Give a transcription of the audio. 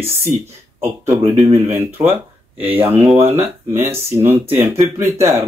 6 octobre 2023, yango wana. Mais sinon te, un peu plus tard.